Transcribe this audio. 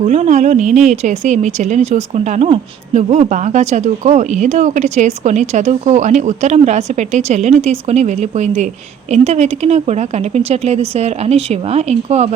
కూలోనాలో నేనే చేసి మీ చెల్లిని చూసుకుంటాను, నువ్వు బాగా చదువుకో, ఏదో ఒకటి చేసుకొని చదువుకో అని ఉత్తరం రాసిపెట్టి చెల్లిని తీసుకుని వెళ్ళిపోయింది. ఎంత వెతికినా కూడా కనిపించట్లేదు సార్ అని శివ ఇంకో.